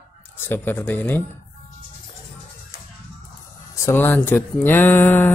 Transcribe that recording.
Seperti ini. Selanjutnya.